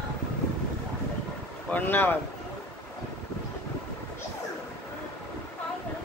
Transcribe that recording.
ஒன்றாவது.